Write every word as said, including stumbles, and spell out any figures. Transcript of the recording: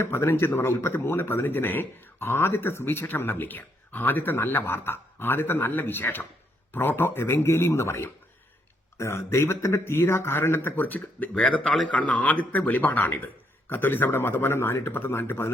പതിനഞ്ച് എന്ന് പറഞ്ഞാൽ ഉൽപ്പത്തി മൂന്ന് പതിനഞ്ചിനെ ആദ്യത്തെ സുവിശേഷം എന്ന് വിളിക്കുക. ആദ്യത്തെ നല്ല വാർത്ത, ആദ്യത്തെ നല്ല വിശേഷം, പ്രോട്ടോ എവങ്കേലിയം എന്ന് പറയും. ദൈവത്തിന്റെ തീരാ കാരണത്തെക്കുറിച്ച് വേദത്താളിൽ കാണുന്ന ആദ്യത്തെ വെളിപാടാണിത്. കത്തോലിക്ക സഭയുടെ മതബോധനം നാനൂറ്റി പത്ത് നാനൂറ്റി പതിനൊന്ന്.